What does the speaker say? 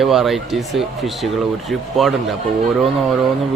Varieties ഫിഷുകൾ ഒരുപാടുണ്ട്. അപ്പോൾ ഓരോന്നും ഓരോന്നും.